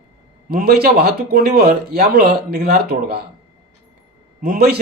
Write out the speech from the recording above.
मुंबईच्या वाहतूक कोंडीवर यामुळं निघणार तोडगा. मुंबई.